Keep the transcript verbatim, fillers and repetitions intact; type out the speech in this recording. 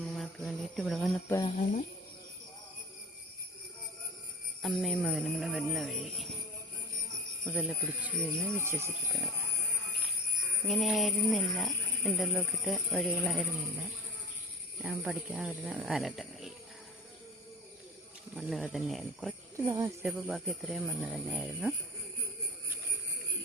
നിങ്ങൾക്ക് വേണ്ടിയിട്ട് ഇവിടെ വന്നപ്പോഴാണ് അമ്മയും മകനും കൂടെ വരുന്ന വഴി മുതല പിടിച്ചു എന്ന് വിശ്വസിക്കപ്പെടുന്നത്. ഇങ്ങനെയായിരുന്നില്ല, ഇന്റർലോക്കിട്ട വഴികളായിരുന്നില്ല ഞാൻ പഠിക്കാൻ വരുന്ന കാലഘട്ടങ്ങളിൽ. മണ്ണ് തന്നെയായിരുന്നു. കുറച്ച് താമസിച്ചപ്പോൾ ബാക്കി ഇത്രയും മണ്ണ് തന്നെയായിരുന്നു.